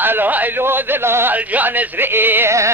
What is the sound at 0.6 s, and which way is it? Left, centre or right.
Speech, right.